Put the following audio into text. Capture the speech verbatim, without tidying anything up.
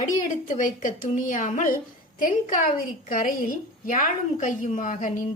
அடியெடுத்து வைக்க துணியாமல் தென்காவிரி கரையில் யாழும் கையுமாக நின்று.